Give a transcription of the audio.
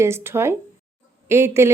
Test হয়। এই তেলে।